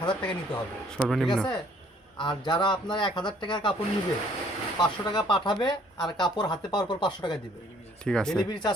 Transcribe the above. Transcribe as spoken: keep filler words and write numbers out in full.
হাজার টাকা নিতে হবে, ঠিক সর্বনিম্ন। আছে? আর যারা আপনার এক হাজার টাকার কাপড় নিবে, পাঁচশো টাকা পাঠাবে, আর কাপড় হাতে পাওয়ার পর পাঁচশো টাকা দিবে। ঠিক আছে। Delivery charge.